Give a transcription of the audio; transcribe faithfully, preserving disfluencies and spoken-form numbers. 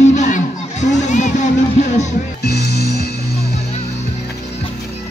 Tulong ba ng Diyos?